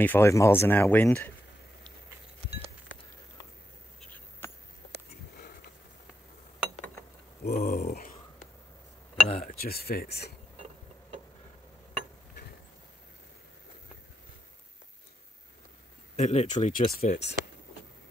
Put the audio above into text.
25 miles an hour wind. Whoa, that just fits. It literally just fits.